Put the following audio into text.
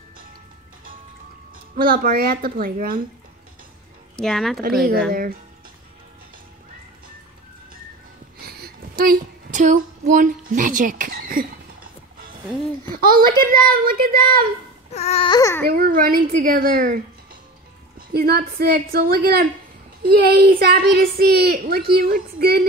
What up? Are you at the playground? Yeah, I'm at the How do you go playground. there? 3, 2, 1, magic. Oh, look at them! Look at them! They were running together. He's not sick, so look at him. Yay, he's happy to see. Look, he looks good.